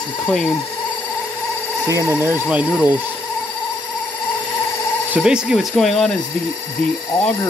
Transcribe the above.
And clean. See, and then there's my noodles. So basically what's going on is the auger.